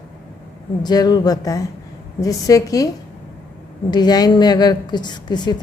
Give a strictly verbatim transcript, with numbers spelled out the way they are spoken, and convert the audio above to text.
ज़रूर बताएं, जिससे कि डिज़ाइन में अगर कुछ किसी।